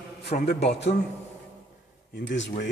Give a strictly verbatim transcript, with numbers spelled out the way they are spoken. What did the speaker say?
From the bottom, in this way.